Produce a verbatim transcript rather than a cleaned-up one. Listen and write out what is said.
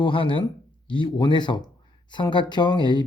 하는 이 원에서 삼각형.